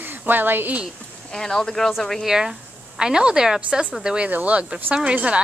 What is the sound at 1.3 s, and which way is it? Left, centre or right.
Speech, centre.